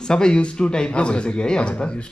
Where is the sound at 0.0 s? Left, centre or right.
Centre.